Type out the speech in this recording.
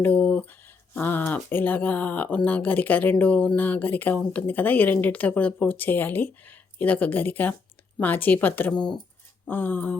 ఇలాగా ఉన్న గరిక, రెండు ఉన్న గరిక ఉంటుంది కదా, ఈ రెండింటితో కూడా పూజ చేయాలి. ఇదొక గరిక, మాచి పత్రము.